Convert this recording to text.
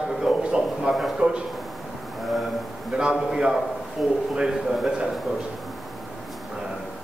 Heb ik de overstap gemaakt naar als coach. Daarna heb ik nog een jaar volledig wedstrijden gecoacht.